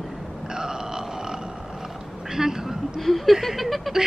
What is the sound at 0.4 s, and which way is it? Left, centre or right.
Burping, centre.